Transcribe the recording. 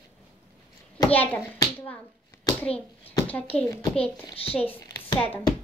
1, 2, 3, 4, 5, 6, 7.